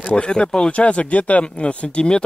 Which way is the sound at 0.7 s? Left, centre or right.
Left.